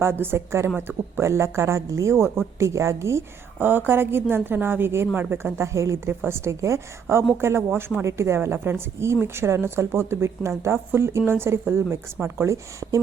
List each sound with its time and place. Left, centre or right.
0.0 s speech: right
3.6 s speech: right